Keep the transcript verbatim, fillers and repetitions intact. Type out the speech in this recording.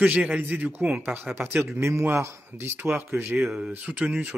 Que j'ai réalisé du coup en par- à partir du mémoire d'histoire que j'ai euh, soutenu sur